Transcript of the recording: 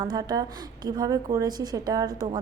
বাঁধাটা কীভাবে করেছি সেটা আর তোমাদের।